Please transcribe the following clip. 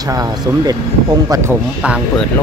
ชาสมเด็จองค์ปฐมปางเปิดโลก